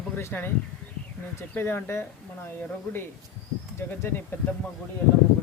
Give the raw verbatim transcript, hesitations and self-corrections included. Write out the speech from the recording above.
కృష్ణని నేను చెప్పేది ఏమంటే, మన ఎర్రగుడి జగజ్జని పెద్దమ్మ గుడి, ఎల్లమ్మ గుడి.